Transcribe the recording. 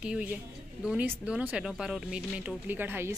की हुई है दोनों साइडों पर और मिड में टोटली कढ़ाई।